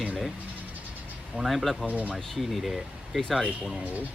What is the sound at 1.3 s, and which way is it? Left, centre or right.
Speech, centre.